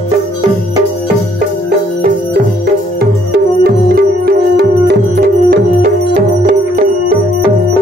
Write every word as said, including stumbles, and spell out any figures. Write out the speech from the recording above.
(no speech)